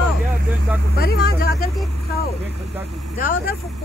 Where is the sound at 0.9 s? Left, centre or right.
Left.